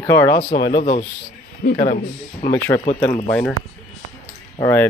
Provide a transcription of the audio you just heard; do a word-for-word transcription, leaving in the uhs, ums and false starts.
Card, awesome. I love those. Gotta make sure I put that in the binder. All right.